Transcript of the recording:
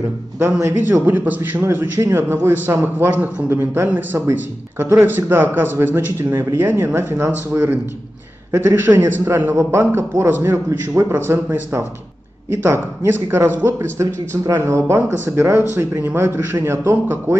Данное видео будет посвящено изучению одного из самых важных фундаментальных событий, которое всегда оказывает значительное влияние на финансовые рынки. Это решение Центрального банка по размеру ключевой процентной ставки. Итак, несколько раз в год представители Центрального банка собираются и принимают решение о том, какой